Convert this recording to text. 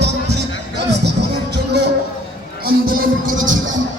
তান্ত্রিক ব্যবস্থাপনার জন্য আন্দোলন করেছিলাম।